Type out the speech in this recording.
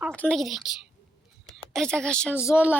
Altında gidelim. Evet arkadaşlar, zorla.